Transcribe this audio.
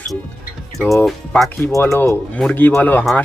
তো পাখি বলো, মুরগি বলো, হাঁস।